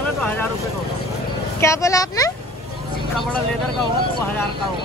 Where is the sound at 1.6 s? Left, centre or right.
Centre.